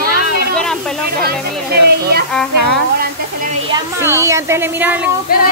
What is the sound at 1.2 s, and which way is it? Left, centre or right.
Speech, right.